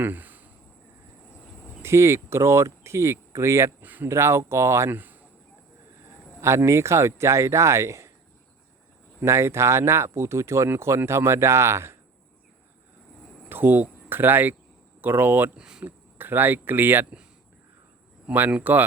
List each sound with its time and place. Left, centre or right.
0.0 s a sound: right
1.8 s speech: right
3.8 s speech: right
4.1 s speech: right
4.9 s speech: right
6.4 s speech: right
9.2 s speech: right
13.5 s speech: right
15.5 s speech: centre
15.8 s speech: right
18.3 s speech: right